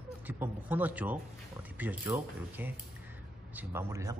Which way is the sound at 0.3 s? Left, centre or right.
Centre.